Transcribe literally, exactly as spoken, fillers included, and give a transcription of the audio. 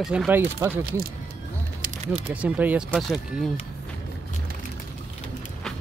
Siempre hay espacio aquí. Digo que siempre hay espacio aquí.